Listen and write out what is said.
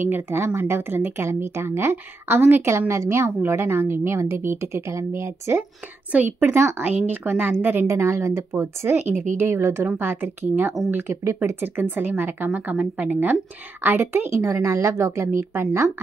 அப்படிங்கிறதுனால மண்டபத்துலேருந்து கிளம்பிட்டாங்க. அவங்க கிளம்புனதுமே அவங்களோட நாங்களுமே வந்து வீட்டுக்கு கிளம்பியாச்சு. ஸோ இப்படி தான் எங்களுக்கு வந்து அந்த 2 நாள் வந்து போச்சு. இந்த வீடியோ இவ்வளோ தூரம் பார்த்துருக்கீங்க, உங்களுக்கு எப்படி பிடிச்சிருக்குன்னு சொல்லி மறக்காமல் கமெண்ட் பண்ணுங்கள். அடுத்து இன்னொரு நல்ல வ்ளாகில் மீட் பண்ணலாம்.